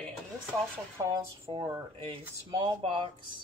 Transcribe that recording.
And this also calls for a small box.